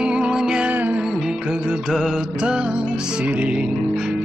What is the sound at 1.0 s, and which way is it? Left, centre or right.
Music of bollywood, centre.